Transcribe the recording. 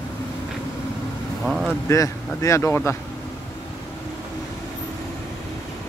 དེ་ཡང་འགྲོ་དགོས་ད།